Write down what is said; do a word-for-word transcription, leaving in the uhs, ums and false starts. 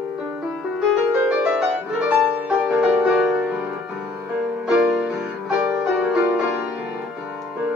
(no speech)